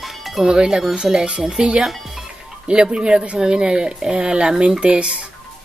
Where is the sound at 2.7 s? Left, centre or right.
Right.